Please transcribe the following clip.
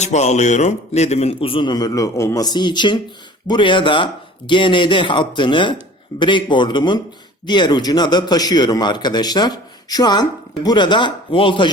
Bağlıyorum LED'imin uzun ömürlü olması için. Buraya da GND hattını breadboard'umun diğer ucuna da taşıyorum arkadaşlar. Şu an burada voltaj